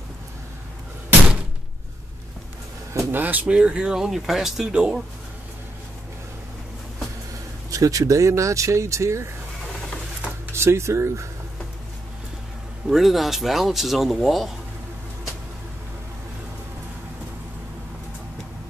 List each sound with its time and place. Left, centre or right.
2.9 s a sound: right
3.2 s speech: right
7.7 s speech: right
10.5 s speech: right
12.8 s speech: centre